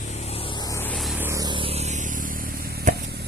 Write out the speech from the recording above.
(no speech)